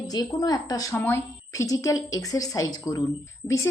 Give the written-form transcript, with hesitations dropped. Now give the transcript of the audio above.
যে কোনো একটা সময় ফিজিক্যাল এক্সারসাইজ করুন। বিশেষ।